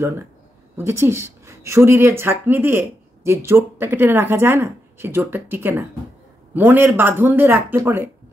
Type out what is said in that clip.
না, বুঝেছিস? শরীরের ঝাঁকনি দিয়ে যে জোরটাকে টেনে রাখা যায় না, সে জোরটা টিকে না। মনের বাঁধন দিয়ে রাখলে পরে।